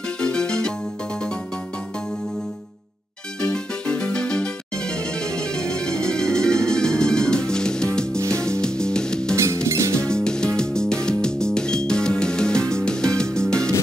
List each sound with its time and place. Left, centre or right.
0.2 s music: centre
3.3 s music: centre
9.3 s music: right
9.9 s music: centre